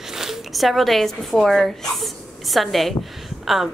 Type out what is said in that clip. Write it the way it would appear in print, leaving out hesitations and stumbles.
Several days before Sunday.